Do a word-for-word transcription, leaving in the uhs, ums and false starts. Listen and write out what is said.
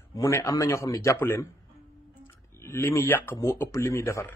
Mu ne am na ñoo xam ne jàpp leen, li muy yàq moo ëpp li muy defar.